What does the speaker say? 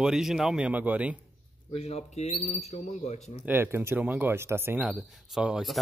Original mesmo agora, hein? Original porque não tirou o mangote, né? É, porque não tirou o mangote, tá sem nada. Só, ó,